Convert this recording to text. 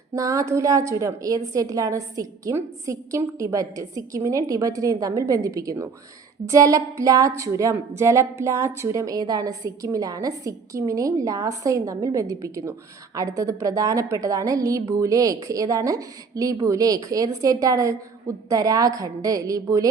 നാഥുല ചുരം ഏത് സ്റ്റേറ്റിലാണ്? സിക്കിം. സിക്കിം ടിബറ്റ്, സിക്കിമിനെയും ടിബറ്റിനെയും തമ്മിൽ ബന്ധിപ്പിക്കുന്നു. ജലപ്ലാ ചുരം, ജലപ്ലാ ചുരം ഏതാണ്? സിക്കിമിലാണ്. സിക്കിമിനെയും ലാസയും തമ്മിൽ ബന്ധിപ്പിക്കുന്നു. അടുത്തത് പ്രധാനപ്പെട്ടതാണ് ലിപുലേഖ്. ഏതാണ്? ലിപുലേഖ്. ഏത് സ്റ്റേറ്റാണ്? ഉത്തരാഖണ്ഡ്.